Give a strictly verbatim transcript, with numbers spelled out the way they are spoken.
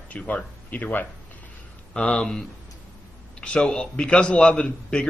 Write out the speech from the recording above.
Two-part, either way. Um, so because a lot of the bigger